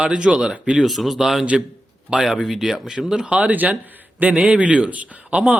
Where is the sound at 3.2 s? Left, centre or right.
Right.